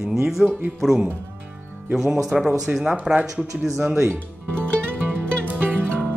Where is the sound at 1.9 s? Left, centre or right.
Centre.